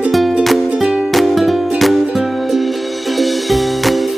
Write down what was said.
(no speech)